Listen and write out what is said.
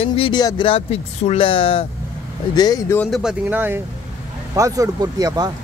Nvidia graphics உள்ள இது வந்து பார்த்தீங்கன்னா பாஸ்வேர்டு போட்டியாப்பா?